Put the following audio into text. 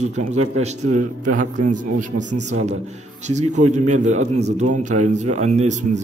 Uzaklaştırır ve haklarınızın oluşmasını sağlar. Çizgi koyduğum yerlere adınızı, doğum tarihinizi ve anne isminizi